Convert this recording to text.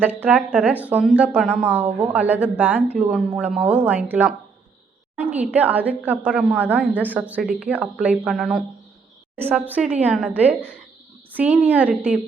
இந்த டிராக்டரை சொந்த பணமாகவோ அல்லது பேங்க் லோன் மூலமாகவோ வாங்கிக்கலாம். வாங்கிட்டு அதுக்கப்புறமா தான் இந்த சப்சிடிக்கு அப்ளை பண்ணணும். சப்சிடியானது சீனியாரிட்டி.